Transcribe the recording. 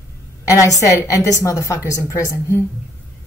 And I said, and this motherfucker's in prison.